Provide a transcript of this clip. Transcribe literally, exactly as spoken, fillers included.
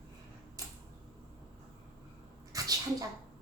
같이 한 잔.